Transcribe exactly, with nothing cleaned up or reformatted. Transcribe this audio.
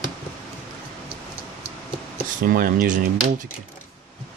Снимаем нижние болтики.